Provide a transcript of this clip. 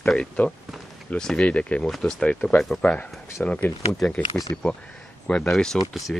Stretto, lo si vede che è molto stretto qua, ecco qua ci sono anche i punti anche in cui si può guardare sotto, si